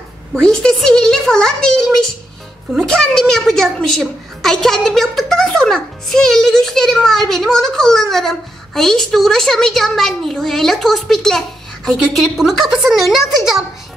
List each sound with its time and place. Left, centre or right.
0.3 s a woman's voice: centre